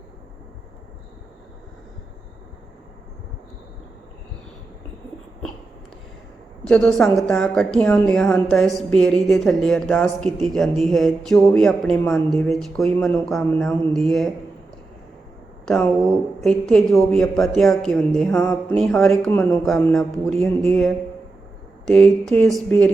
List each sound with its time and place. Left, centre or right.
6.7 s speech: centre
15.6 s speech: centre
21.8 s speech: centre